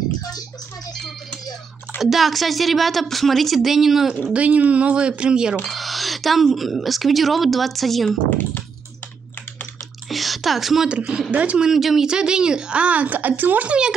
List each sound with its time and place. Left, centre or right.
2.0 s speech: centre
4.3 s speech: right
5.7 s speech: centre
10.0 s a sound: centre
10.9 s speech: centre
11.6 s speech: centre; by 13.7 s right